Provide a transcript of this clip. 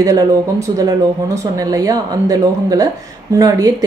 விதல லோகம், சுதல லோகம்னு சொன்னேன் இல்லையா, அந்த லோகங்களை முன்னாடியே.